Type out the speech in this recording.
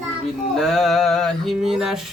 বিল্লাহি মিনাশ।